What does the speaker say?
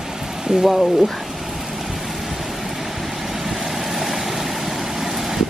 Whoa.